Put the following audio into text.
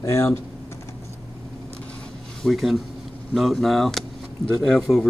And we can note now that F over